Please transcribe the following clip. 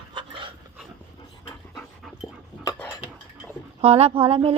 พอแล้วพอแล้วไม่